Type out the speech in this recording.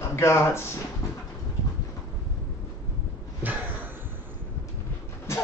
I've got.